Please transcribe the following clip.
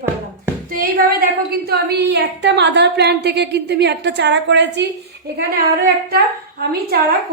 পারলাম। তো এইভাবে দেখো কিন্তু আমি একটা মাদার প্ল্যান্ট থেকে কিন্তু আমি একটা চারা করেছি, এখানে আরও একটা আমি চারা।